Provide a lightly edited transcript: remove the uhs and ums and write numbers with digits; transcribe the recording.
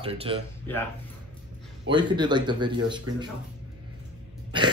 Too. Yeah. Or you could do like the video screenshot.